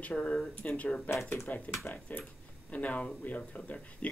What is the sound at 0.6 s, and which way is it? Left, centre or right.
Speech, left.